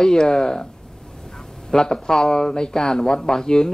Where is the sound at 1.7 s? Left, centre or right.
Centre.